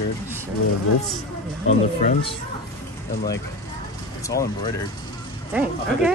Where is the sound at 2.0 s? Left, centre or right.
Left.